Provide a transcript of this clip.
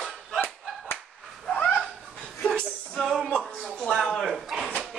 There's so much flour.